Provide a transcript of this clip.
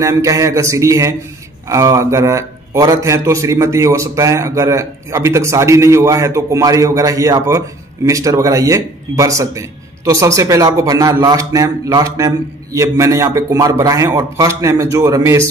Name क्या है, अगर श्री है, अगर औरत है तो श्रीमती हो सकता है, अगर अभी तक शादी नहीं हुआ है तो कुमारी वगैरह ये आप मिस्टर वगैरह ये भर सकते हैं। तो सबसे पहले आपको भरना है last name. Last name ये मैंने यहाँ पे कुमार भरा है और फर्स्ट नेम में जो रमेश।